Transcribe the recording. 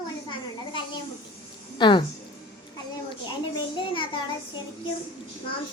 പോലെ സാധനമുണ്ട്, അത് കല്ലേമുട്ടി. കല്ലേമുട്ടി അതിന്റെ വലുതിനകത്ത് അവിടെ ശരിക്കും മാംസം.